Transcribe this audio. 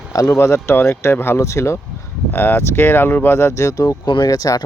আলুর বাজারটা অনেকটাই ভালো ছিল। আজকের আলুর বাজার যেহেতু কমে গেছে।